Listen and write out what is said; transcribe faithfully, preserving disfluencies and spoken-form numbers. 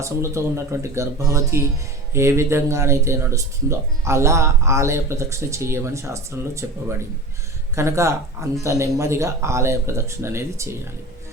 మాసములతో ఉన్నటువంటి గర్భవతి ఏ విధంగానైతే నడుస్తుందో అలా ఆలయ ప్రదక్షిణ చేయమని శాస్త్రంలో చెప్పబడింది. కనుక అంత నెమ్మదిగా ఆలయ ప్రదక్షిణ అనేది చేయాలి.